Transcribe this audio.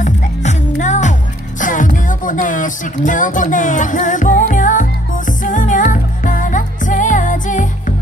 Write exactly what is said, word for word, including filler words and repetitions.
Let you know. 사인을 보내, 시그널 보내. 널 보며 웃으면 알아채야지.